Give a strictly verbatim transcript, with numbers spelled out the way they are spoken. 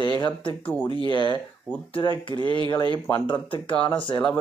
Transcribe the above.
தேகத்துக்கு உரிய உத்திர கிரியைகளை பண்றதுக்கான செலவு.